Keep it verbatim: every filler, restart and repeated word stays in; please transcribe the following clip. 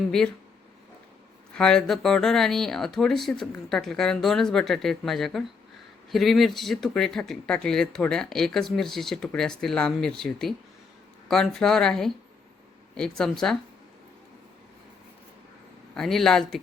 कोथिंबीर, हळद पावडर आणि थोडीशीच टाकले, कारण दोनच बटाटे आहेत माझ्याकडं. हिरवी मिरचीचे तुकडे टाक टाकलेले आहेत थोड्या, एकच मिरचीचे तुकडे असतील, लांब मिरची होती. कॉर्नफ्लॉवर आहे एक चमचा आणि लाल तिखट.